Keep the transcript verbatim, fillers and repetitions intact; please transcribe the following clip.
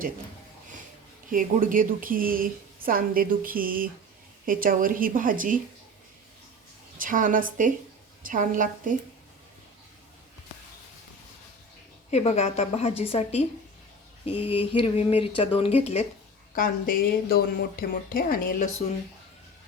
हे गुडघेदुखी, सांधेदुखी ह्याच्यावर ही भाजी छान असते, छान लागते. हे बघा, आता भाजीसाठी ही हिरवी मिरच्या दोन घेतलेत, कांदे दोन मोठे मोठे आणि लसूण.